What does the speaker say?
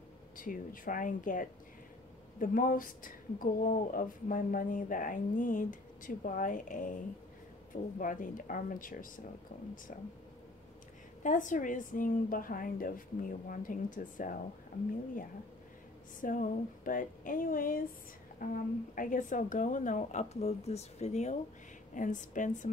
to try and get the most goal of my money that I need to buy a full-bodied armature silicone. So that's the reasoning behind of me wanting to sell Amelia. So, but anyways, I guess I'll go and I'll upload this video and spend some